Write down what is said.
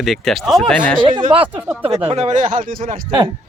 দেখতে আসতেছে, তাই না? এটা বাস্তব সত্য কথা। হালদি চলে আসছে।